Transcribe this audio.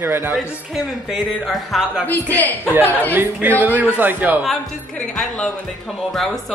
Here right now. They just came and invaded our house. We did. Yeah, we literally was like, yo. I'm just kidding. I love when they come over. I was so